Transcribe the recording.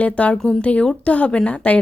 তো আর ঘুম থেকে উঠতে হবে না, তাই।